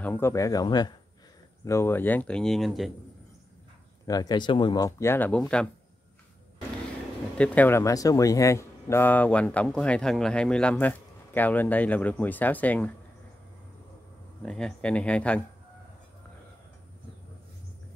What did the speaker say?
Không có bẻ rộng ha. Lô dáng tự nhiên anh chị. Rồi cây số 11 giá là 400. Tiếp theo là mã số 12, đo hoành tổng của hai thân là 25 ha. Cao lên đây là được 16 cm. Này ha, cây này hai thân.